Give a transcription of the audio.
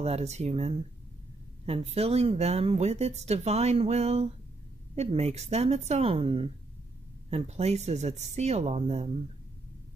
That is human, and filling them with its divine will, it makes them its own and places its seal on them.